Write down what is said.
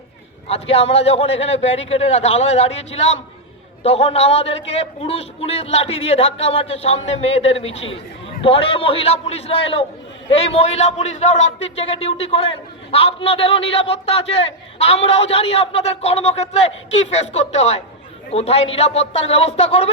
আজকে আমরা যখন এখানে ব্যারিকেডের আড়ালে দাঁড়িয়েছিলাম, তখন আমাদেরকে পুরুষ পুলিশ লাঠি দিয়ে ধাক্কা মারছে, সামনে মেয়েদের মিছিল। পরে মহিলা পুলিশরা এলো। এই মহিলা পুলিশরাও রাত্রির জেগে ডিউটি করেন, আপনাদেরও নিরাপত্তা আছে। আমরাও জানি আপনাদের কর্মক্ষেত্রে কি ফেস করতে হয়, কোথায় নিরাপত্তার ব্যবস্থা করবে।